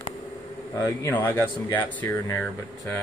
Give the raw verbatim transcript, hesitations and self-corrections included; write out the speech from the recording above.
Uh, you know, I got some gaps here and there, but uh,